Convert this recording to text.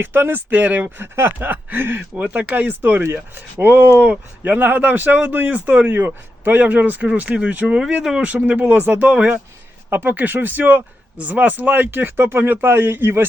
Ніхто не стирив. Ось така історія. О, я нагадав ще одну історію. То я вже розкажу в слідуючому відео, щоб не було задовге. А поки що все. З вас лайки, хто пам'ятає, і.